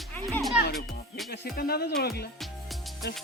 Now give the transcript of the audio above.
अरे बाप, हे सेकंदातच ओळखलं. कसं?